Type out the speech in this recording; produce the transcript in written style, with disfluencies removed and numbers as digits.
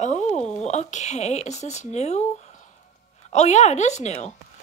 Oh, okay. Is this new? Oh yeah, it is new.